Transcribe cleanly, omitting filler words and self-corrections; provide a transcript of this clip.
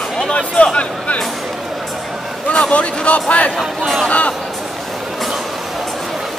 나이스. 일어나, 머리 들어, 팔 잡고 일어나.